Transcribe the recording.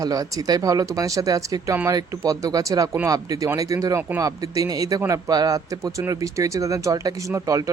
ভালো আছি। তাই ভাবলাম তোমাদের সাথে আজকে একটু আমার একটু পদ্ম গাছের কোনো আপডেট দিই। অনেকদিন ধরে কোনো আপডেট দিইনি। এই দেখো না, রাত্রে প্রচণ্ড বৃষ্টি হয়েছে, তাদের জলটা কি সুন্দর টলটল।